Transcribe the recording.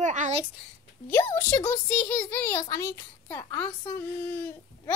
Alex. You should go see his videos. I mean, they're awesome.